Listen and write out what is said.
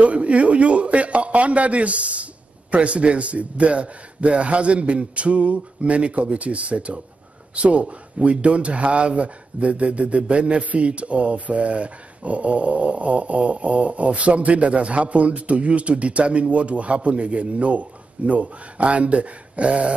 Under this presidency, there hasn't been too many committees set up. So we don't have the benefit of something that has happened to use to determine what will happen again. No, no. And